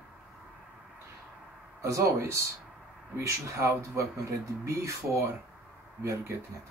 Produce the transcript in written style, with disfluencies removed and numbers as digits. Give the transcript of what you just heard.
As always, we should have the weapon ready before we are getting attacked.